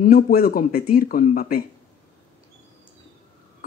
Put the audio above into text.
No puedo competir con Mbappé.